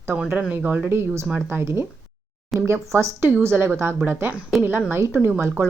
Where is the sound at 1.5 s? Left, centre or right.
Right.